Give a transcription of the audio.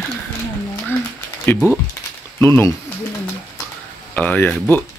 Ibu Nunung. Oh ya, Ibu.